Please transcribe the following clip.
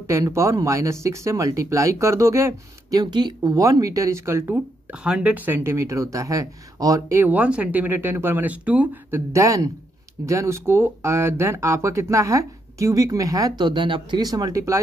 10⁻⁶ से मल्टीप्लाई कर दोगे, क्योंकि 1 metre equal to 100 centimetre होता है और ए 1 सेंटीमीटर 10⁻² तो then उसको then आपका कितना है क्यूबिक में है, तो then आप 3 से मल्टीप्लाई।